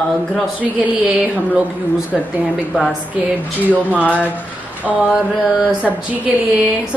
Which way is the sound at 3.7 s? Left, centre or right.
Centre.